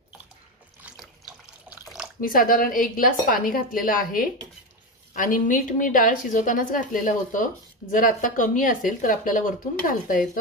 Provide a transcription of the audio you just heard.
मी साधारण 1 ग्लास पाणी घातलेलं आहे आणि मीठ मी डाळ शिजवतानाच घातलेलं होतं. जर आता कमी असेल तर आपल्याला वरतून घालता येतं.